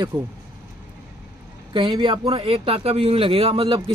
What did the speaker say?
देखो कहीं भी आपको ना एक टाका भी यूं नहीं लगेगा, मतलब।